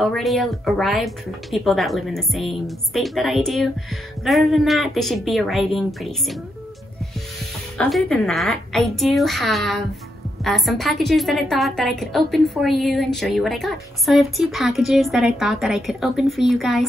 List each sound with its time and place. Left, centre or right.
0.0 s speech: centre
7.7 s speech: centre